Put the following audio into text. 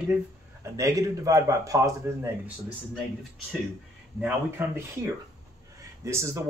A negative divided by a positive is negative, so this is negative 2. Now we come to here. This is the